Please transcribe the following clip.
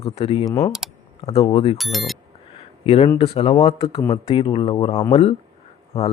தெரியுமோ அதை ஓதிக்கொள்ளணும். இரண்டு ஸலவாத்துக்கு மத்தியில் உள்ள ஒரு அமல்.